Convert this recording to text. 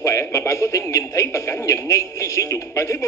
Khỏe mà bạn có thể nhìn thấy và cảm nhận ngay khi sử dụng. Bạn thấy.